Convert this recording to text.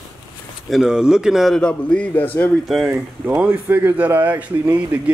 And looking at it, I believe that's everything. The only figures that I actually need to get